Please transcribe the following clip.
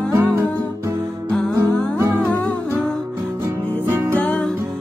Tous mes états.